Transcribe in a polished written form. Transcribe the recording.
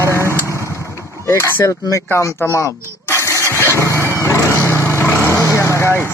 रहे हैं। एक सेल्फ में काम तमाम हो गया ना गाइस।